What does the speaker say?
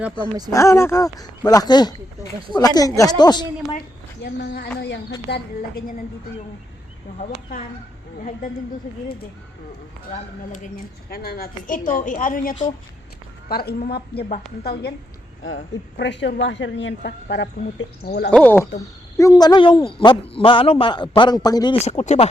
Pang may Ah, naka, malaki. Malaki gastos. Ilalagay ni Mark, yung mga ano, yung hagdan, ilalagay niya nandito yung hawakan. Yung hagdan din doon sa gilid eh. Ilalim nalagay niyan. Saka na natin Ito, i-ano niya to. Para imamap niya ba? Ang tawag yan? Oo. I-pressure washer niyan pa para pumuti. Mawala ang itom. Yung ano, yung parang panglilinis sa kotse ba?